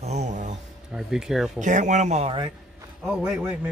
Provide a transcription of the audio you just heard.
Oh, well. All right, be careful. Can't win them all, right? Oh, wait, wait. Maybe.